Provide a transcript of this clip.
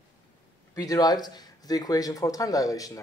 We derived the equation for time dilation.